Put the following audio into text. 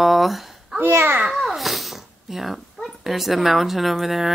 Yeah. Yeah. There's a mountain over there.